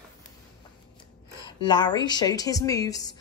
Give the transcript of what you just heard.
Larry showed his moves.